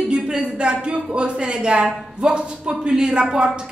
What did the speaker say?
Du président turc au Sénégal, Vox Populi rapporte.